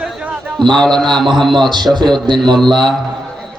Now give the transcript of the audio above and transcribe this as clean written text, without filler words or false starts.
Maulana Mohammad Shafiuddin Molla.